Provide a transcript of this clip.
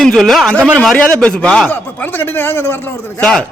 சொல்லு, அந்த மாதிரி மரியாதை பேசுப்பா. அப்ப பணத்தை கட்டினா அந்த வாரத்தில் வருது சார்.